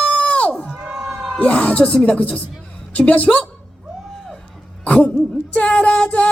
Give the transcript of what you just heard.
야, 좋습니다. 그렇죠. 준비하시고. 공짜라자.